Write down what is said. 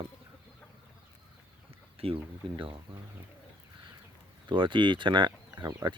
กิ่วเป็นดอกครับ ตัวที่ชนะครับอาทิ